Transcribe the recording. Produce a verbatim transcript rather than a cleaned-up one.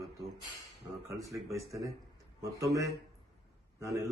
ಇವತ್ತು ಕಳಿಸ್ಲಿಕ್ಕೆ ಬಯಸ್ತೇನೆ. ಮತ್ತೊಮ್ಮೆ ನಾನೆಲ್ಲ.